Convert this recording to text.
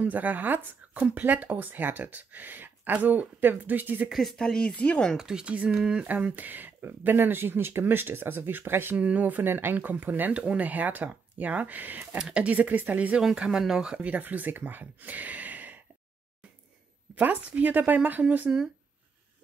Unser Harz komplett aushärtet. Also durch diese Kristallisierung, durch diesen, wenn er natürlich nicht gemischt ist, also wir sprechen nur von den einen Komponent ohne Härter, ja, diese Kristallisierung kann man noch wieder flüssig machen. Was wir dabei machen müssen,